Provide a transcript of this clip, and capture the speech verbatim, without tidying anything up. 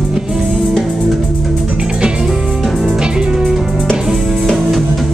(no speech)